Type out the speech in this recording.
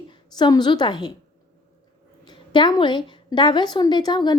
समजूत आहे. त्यामुळे डाव्या सोंडेचा.